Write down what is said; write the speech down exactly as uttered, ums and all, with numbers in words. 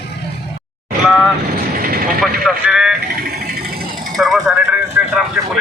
ला उपस्थित असलेले सर्व sanitary inspector, आमचे पोलीस.